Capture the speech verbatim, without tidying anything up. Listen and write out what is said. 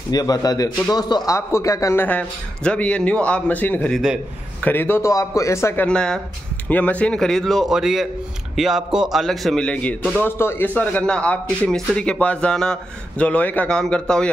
ये बता दे। तो दोस्तों आपको क्या करना है, जब ये न्यू आप मशीन खरीदे खरीदो तो आपको ऐसा करना है, ये मशीन खरीद लो और ये ये आपको अलग से मिलेगी। तो दोस्तों इस तरह करना, आप किसी मिस्त्री के पास जाना जो लोहे का काम करता हो या।